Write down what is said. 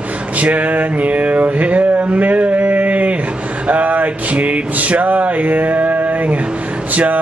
Can you hear me? I keep trying.